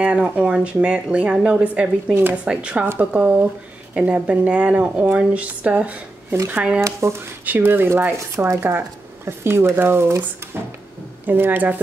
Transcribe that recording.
Banana orange medley. I noticed everything that's like tropical and that banana orange stuff and pineapple she really likes, so I got a few of those. And then I got the